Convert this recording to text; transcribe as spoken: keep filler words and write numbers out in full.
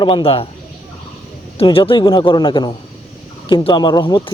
বান্দা, তুমি যতই গুনাহ করো না কেন, কিন্তু আমার রহমত।